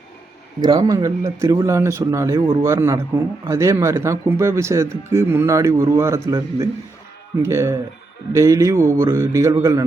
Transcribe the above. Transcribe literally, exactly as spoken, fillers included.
கிராமங்களில் திருவிழான்னு சொன்னாலே ஒரு வாரம் நடக்கும். அதே மாதிரி தான் கும்பாபிஷேகத்துக்கு முன்னாடி ஒரு வாரத்துலேருந்து இங்கே டெய்லியும் ஒவ்வொரு நிகழ்வுகள்.